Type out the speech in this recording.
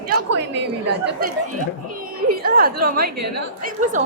ရောက်ခွေနေပြီလားကျက်တက်ကြီးအဲ့ဒါတော်တော်မိုက်တယ်နော်အဲ့ဝတ်စုံ။